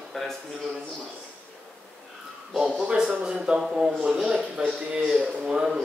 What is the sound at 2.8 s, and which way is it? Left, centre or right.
A man's voice, centre.